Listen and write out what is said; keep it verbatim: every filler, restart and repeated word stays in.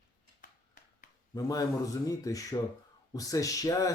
Ми маємо розуміти, що усе щастя.